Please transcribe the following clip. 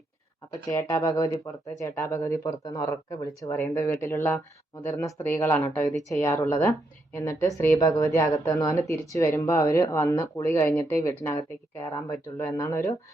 അപ്പോൾ ചേട്ടാ ഭഗവതി പുറത്ത്, ചേട്ടാ ഭഗവതി പുറത്തെന്ന് ഉറക്കെ വിളിച്ച് പറയുന്നത് വീട്ടിലുള്ള മുതിർന്ന സ്ത്രീകളാണ് കേട്ടോ ഇത് ചെയ്യാറുള്ളത്. എന്നിട്ട് ശ്രീ ഭഗവതി അകത്തെന്ന് പറഞ്ഞ് തിരിച്ചു വരുമ്പോൾ അവർ വന്ന് കുളി കഴിഞ്ഞിട്ടേ വീട്ടിനകത്തേക്ക് കയറാൻ പറ്റുള്ളൂ എന്നാണൊരു.